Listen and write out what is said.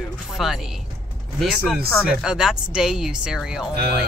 Funny. Vehicle permit. Oh, that's day use area only.